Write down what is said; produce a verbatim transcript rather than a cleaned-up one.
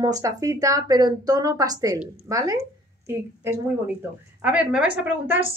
Mostacita, pero en tono pastel, ¿vale? Y es muy bonito. A ver, me vais a preguntar.